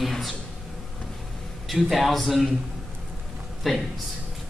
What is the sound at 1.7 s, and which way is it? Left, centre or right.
Speech, centre.